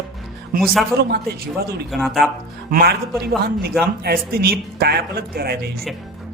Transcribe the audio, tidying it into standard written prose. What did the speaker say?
મુસાફરો માટે જીવાદોરી ગણાતા માર્ગ પરિવહન નિગમ એસટીની કાયાપલટ કરાઈ રહી છે.